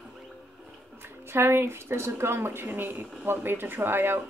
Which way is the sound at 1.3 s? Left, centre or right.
Right.